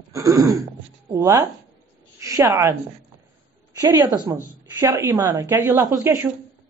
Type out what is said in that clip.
و شرعاً، شریعتس منٛز، شرعی معنی۔ کیٛازِ یہِ لفظ کیٛاہ چھُ؟